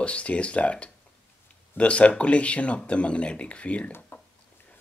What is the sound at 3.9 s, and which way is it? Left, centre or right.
Speech, left.